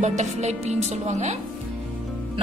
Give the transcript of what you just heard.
Butterfly பீன்னு சொல்லுவாங்க.